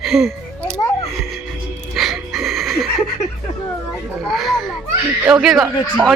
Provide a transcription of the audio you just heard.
ওকে।